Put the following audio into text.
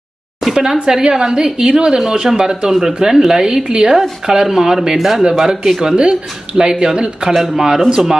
இப்போ நான் சரியாக வந்து 20 நிமிஷம் வறுத்தோன்னு இருக்கிறேன். லைட்லியாக கலர் மாறும். வேண்டாம், அந்த வறுக்கேக்கு வந்து லைட்லியாக வந்து கலர் மாறும். ஸோ.